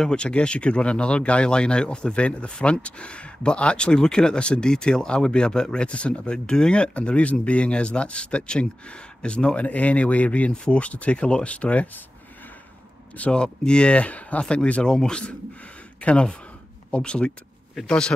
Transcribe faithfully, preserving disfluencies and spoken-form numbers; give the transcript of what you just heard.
Which I guess you could run another guy line out off the vent at the front. But actually looking at this in detail, I would be a bit reticent about doing it. And the reason being is that stitching is not in any way reinforced to take a lot of stress. So yeah, I think these are almost kind of obsolete. It does have